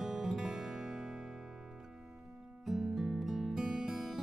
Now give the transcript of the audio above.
(no speech)